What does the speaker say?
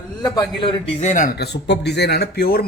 നല്ല ഭംഗിയുള്ള ഒരു ഡിസൈൻ ആണ് കേട്ടോ. സൂപ്പർ ഡിസൈൻ ആണ്. പ്യൂർ.